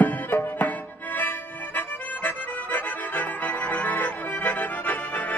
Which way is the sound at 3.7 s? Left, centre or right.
Left.